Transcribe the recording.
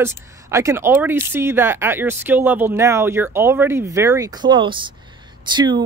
I can already see that at your skill level now, you're already very close to